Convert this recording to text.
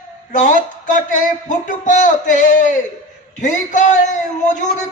রাত কাটে ফুটপাতে, ঠিকায় মজুর।